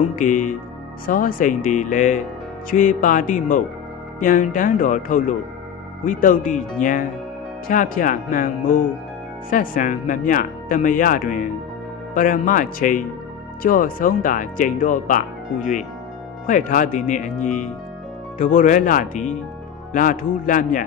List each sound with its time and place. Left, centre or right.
0.1 s speech: left